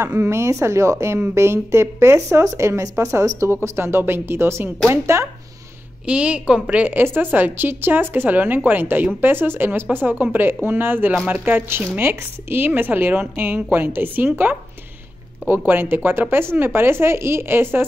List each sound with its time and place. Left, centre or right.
0.0 s speech: right
3.6 s speech: right
6.0 s a woman's voice: right
6.9 s speech: right
9.9 s speech: right